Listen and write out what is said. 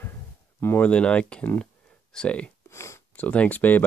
More than I can say. So thanks, babe.